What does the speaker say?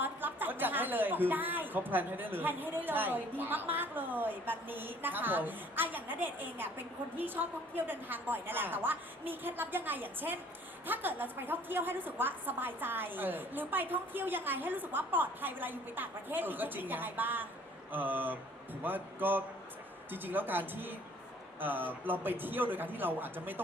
รับจัด เขาจัดให้เลย บอก คือ ได้ เขา plan ให้ได้เลย plan ให้ได้เลย ใช่ ดีมากๆเลยแบบนี้นะคะ ครับผม อ่ะอย่างณเดชน์เองเนี่ยเป็นคนที่ชอบท่องเที่ยวเดินทางบ่อยนั่นแหละ อ่ะ แต่ว่ามีเคล็ดลับยังไงอย่างเช่น ถ้าเกิดเราจะไปท่องเที่ยวให้รู้สึกว่าสบายใจ เออ หรือไปท่องเที่ยวยังไงให้รู้สึกว่าปลอดภัยเวลาอยู่ไปต่างประเทศ เออ มีเทคนิคยังไงบ้าง ผมว่าก็จริง ๆ แล้วการที่เราไปเที่ยวโดยการที่เราอาจจะไม่ต้อง